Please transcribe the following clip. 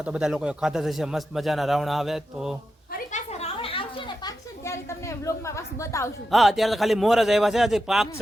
તો બધા લોકોએ ખાધા જશે, મસ્ત મજાના રાવણા આવે તો. ફરી પાછા રાવણ આવશે ને પાકશે ને ત્યારે તમને બ્લોગમાં પાછું બતાવશું. હા, અત્યારે તો ખાલી મોર જ આવ્યા છે, હજી પાક.